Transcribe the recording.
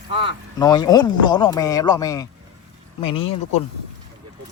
น้อย โอ้ หล่อ หล่อแม่ หล่อแม่ แม่นี้ทุกคน